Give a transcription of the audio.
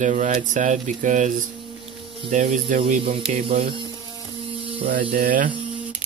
The right side, because there is the ribbon cable right there.